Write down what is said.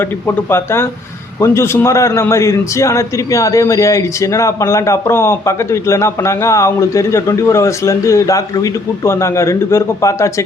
வாட்டி போட்டு பார்த்தேன், கொஞ்சம் சுமாராக இருந்த மாதிரி இருந்துச்சு. ஆனால் திருப்பியும் அதே மாதிரி ஆகிடுச்சு. என்னடா பண்ணலான்ட்டு அப்புறம் பக்கத்து வீட்டில் என்ன பண்ணாங்க, அவங்களுக்கு தெரிஞ்ச 24 ஹவர்ஸ்லேருந்து டாக்டர் வீட்டுக்கு கூப்பிட்டு வந்தாங்க. ரெண்டு பேருக்கும் பார்த்தா செக்.